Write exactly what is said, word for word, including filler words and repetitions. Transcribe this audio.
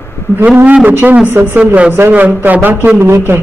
घर में बच्चे मुसलसल रोज़ा और तौबा के लिए कहते।